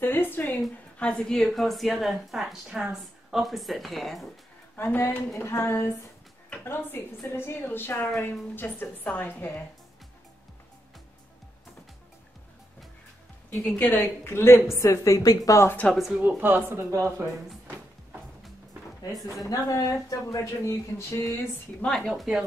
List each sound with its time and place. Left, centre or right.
0.0 s a woman's voice: left
0.9 s a woman's voice: centre
4.9 s a woman's voice: left
5.3 s a woman's voice: left
8.1 s a woman's voice: left
13.5 s a woman's voice: left
15.9 s speech: centre
16.2 s speech: right
19.5 s speech: left
21.9 s a woman's voice: centre